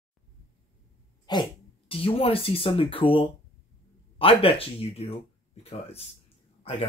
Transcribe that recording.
Hey, do you want to see something cool? I bet you do, because I got